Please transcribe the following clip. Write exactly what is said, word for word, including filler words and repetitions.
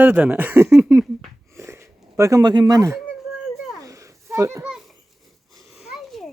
Sarı dana. Bakın bakayım bana. Sarı bak. Hayır.